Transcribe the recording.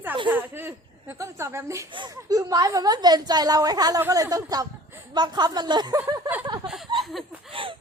จับค่ะคือเราต้องจับแบบนี้ คือไม้มันไม่เป็นใจเราไงคะ เราก็เลยต้องจับบังคับมันเลย